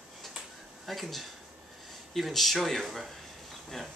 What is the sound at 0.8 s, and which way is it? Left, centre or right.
Speech, centre.